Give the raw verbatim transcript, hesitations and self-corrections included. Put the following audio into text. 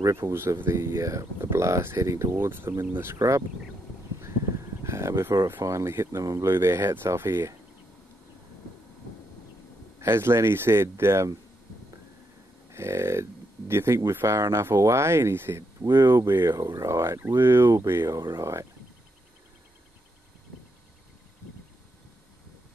Ripples of the, uh, the blast heading towards them in the scrub uh, before it finally hit them and blew their hats off here. As Lenny said, um, uh, do you think we're far enough away? And he said, we'll be all right, we'll be all right.